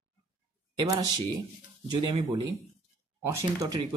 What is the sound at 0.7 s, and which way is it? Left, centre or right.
Speech, centre.